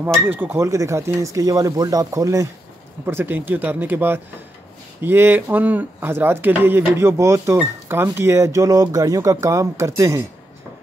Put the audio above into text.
हम आपको इसको खोल के दिखाते हैं। इसके ये वाले बोल्ट आप खोल लें ऊपर से टैंकी उतारने के बाद। ये उन हज़रात के लिए ये वीडियो बहुत काम की है जो लोग गाड़ियों का काम करते हैं।